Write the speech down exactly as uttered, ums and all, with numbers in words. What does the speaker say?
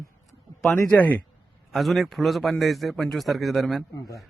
पाणी जे आहे, अजून एक फुलाचं पाणी द्यायचं आहे पंचवीस तारखेच्या दरम्यान. बरं.